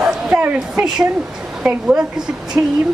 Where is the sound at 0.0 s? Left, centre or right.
Centre.